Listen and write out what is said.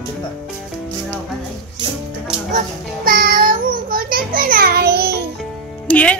Chín rồi. Chưa đâu, phải để chút xíu cho nó hơi vàng vàng. Ba, con thích cái này. Gì?